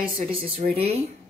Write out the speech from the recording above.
So this is ready.